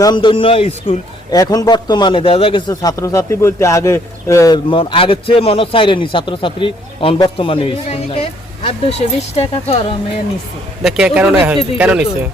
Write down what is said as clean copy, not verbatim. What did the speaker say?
সুনামধন্য স্কুল এখন বর্তমানে দেখা গেছে ছাত্রছাত্রী বলতে আগের চেয়ে মনে চাইরেনি ছাত্রছাত্রী বর্তমানে স্কুল নাই। আর 220 টাকা ফরমে নিছে। কেন নিছে?